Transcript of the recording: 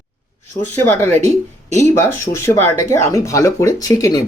সর্ষে বাটা রেডি। এইবার সর্ষে বাটাটাকে আমি ভালো করে ছেঁকে নেব।